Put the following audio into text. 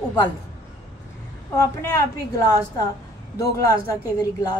उबालो। ओह् अपने आप ही गलास दा, 2 गलास दा, केईं बारी गलास।